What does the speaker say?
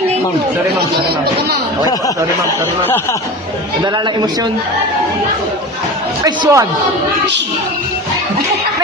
Ma'am, sorry ma'am, sorry ma'am. Okay po, sorry ma'am, sorry ma'am. Nadala lang emosyon. Next one.